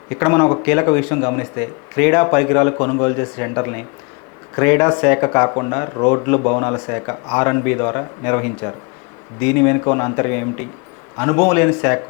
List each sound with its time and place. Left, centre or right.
0.1 s speech: left
6.2 s speech: left